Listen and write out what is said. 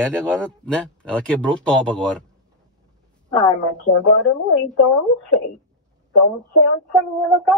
E agora, né? Ela quebrou o toba agora. Ai, Marquinhos, agora eu não, então eu não sei. Então não sei onde essa menina tá.